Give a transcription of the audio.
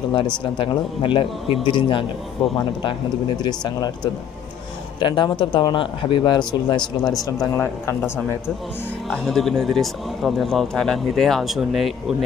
അലൈഹി വസല്ലം തങ്ങൾ മെല്ലെ പിന്തിരിഞ്ഞാഞ്ഞു ബഹുമാനപ്പെട്ട അഹ്മദ് ബിൻ ഇദ്രീസ് തങ്ങളെ അടുത്തുനിന്ന്. രണ്ടാമത്തെ തവണ ഹബീബായ റസൂലുള്ളാഹി സ്വല്ലല്ലാഹി അലൈഹി വസല്ലം തങ്ങളെ കണ്ട സമയത്ത് അഹ്മദ് ബിൻ ഇദ്രീസ് റളിയല്ലാഹു തആല അൻഹു ഇതേ ആവശ്യം.